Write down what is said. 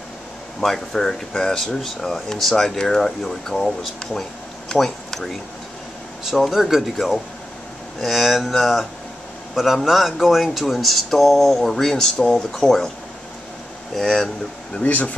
microfarad capacitors. Inside there, you'll recall, was 0.3. So they're good to go. And but I'm not going to install or reinstall the coil. And the reason for